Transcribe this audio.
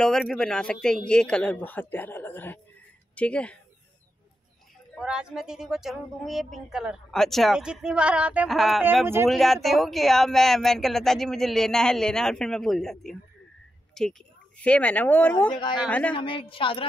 Over भी बनवा सकते हैं। ये कलर बहुत प्यारा लग रहा है, ठीक है। और आज मैं दीदी को जरूर दूंगी ये पिंक कलर। अच्छा, ये जितनी बार आते हैं हाँ, मैं भूल जाती हूँ कि हाँ मैंने कहा लता जी मुझे लेना है लेना है, और फिर मैं भूल जाती हूँ। ठीक है, सेम है ना वो और वो है ना। हमें शाहदरा।